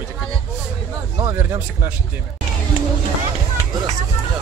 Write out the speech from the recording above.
Но вернемся к нашей теме. Здравствуйте, меня